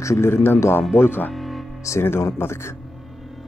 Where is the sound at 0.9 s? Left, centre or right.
Left.